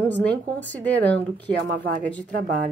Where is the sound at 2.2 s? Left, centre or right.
Right.